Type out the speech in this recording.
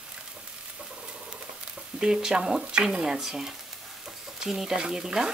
1.5 চামচ চিনি আছে, চিনিটা দিয়ে দিলাম।